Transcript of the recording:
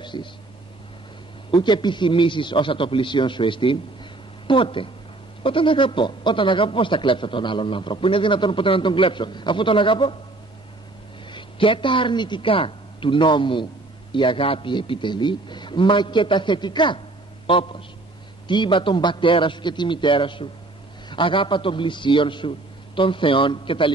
Ουκ επιθυμήσεις όσα το πλησίον σου εστίν. Πότε; Όταν αγαπώ. Όταν αγαπώ, πώς θα κλέψω τον άλλον άνθρωπο; Είναι δυνατόν ποτέ να τον κλέψω, αφού τον αγαπώ; Και τα αρνητικά του νόμου η αγάπη επιτελεί, μα και τα θετικά, όπως τίμα τον πατέρα σου και τη μητέρα σου, αγάπα τον πλησίον σου, τον Θεόν κτλ.